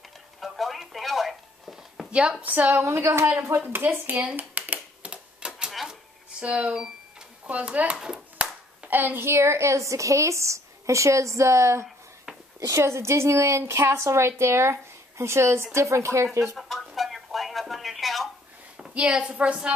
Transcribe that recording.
So Cody, take it away. Yep, so let me go ahead and put the disc in. So, close it. And here is the case. It shows the Disneyland castle right there. It shows different characters. Is this the first time you're playing this on your channel? Yeah, it's the first time.